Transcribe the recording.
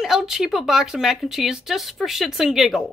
El Cheapo box of mac and cheese just for shits and giggles.